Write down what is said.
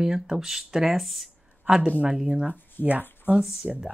Aumenta o estresse, a adrenalina e a ansiedade.